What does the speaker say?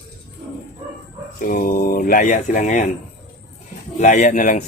So, laya sila ngayon. Laya na lang.